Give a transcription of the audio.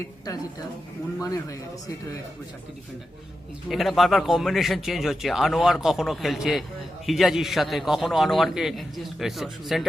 সেটটা যেটা মোহনবাগানের হয়ে গেছে, সেট হয়ে গেছে পুরো চারটে ডিফেন্ডার। এখানে বারবার কম্বিনেশন চেঞ্জ হচ্ছে। আনোয়ার কখনো খেলছে হিজাজির সাথে, কখনো আনোয়ারকে সেন্টার।